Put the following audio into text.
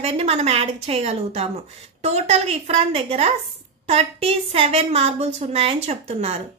మనం యాడ్ చేయగలుగుతాము. టోటల్గా ఇఫ్రాన్ దగ్గర 37 మార్బుల్స్ ఉన్నాయని చెప్తున్నారు.